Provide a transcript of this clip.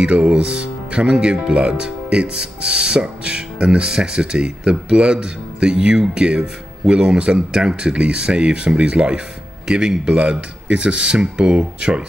Needles. Come and give blood. It's such a necessity. The blood that you give will almost undoubtedly save somebody's life. Giving blood is a simple choice.